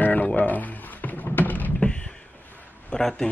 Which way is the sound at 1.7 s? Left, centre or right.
Left.